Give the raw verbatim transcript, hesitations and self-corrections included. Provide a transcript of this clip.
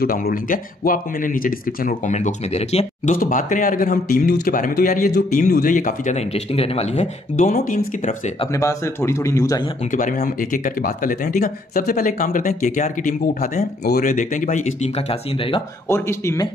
जो download link है वो आपको मैंने नीचे डिस्क्रिप्शन और कमेंट बॉक्स में दे रखी है। दोस्तों बात करें यार अगर हम टीम न्यूज के बारे में, तो यार ये जो टीम न्यूज है ये काफी ज्यादा इंटरेस्टिंग रहने वाली है। दोनों टीम्स की तरफ से अपने पास थोड़ी थोड़ी न्यूज आई है, उनके बारे में हम एक एक करके बात कर लेते हैं, ठीक है। सबसे पहले एक काम करते हैं, के के आर की टीम को उठाते हैं और देखते हैं कि भाई इस टीम का क्या सीन रहेगा और इस टीम में।